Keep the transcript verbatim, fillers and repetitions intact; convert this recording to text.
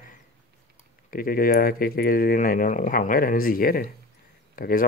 Cái cái cái cái, cái, cái này nó cũng hỏng hết rồi, nó dỉ hết rồi. Cả cái.